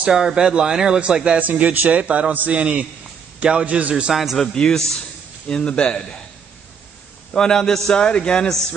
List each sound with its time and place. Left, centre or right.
0.0 s speech: centre
1.4 s a man's voice: right
3.6 s a man's voice: right
4.1 s a man's voice: centre
4.4 s a man's voice: centre
7.3 s a man's voice: centre